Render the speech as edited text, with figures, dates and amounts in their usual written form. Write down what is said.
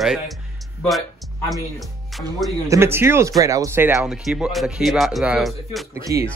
Right? But I mean, what are you gonna do? The material is great. I will say that on the keyboard, the keys.